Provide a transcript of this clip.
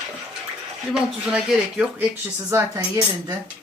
Limon tuzuna gerek yok. Ekşisi zaten yerinde.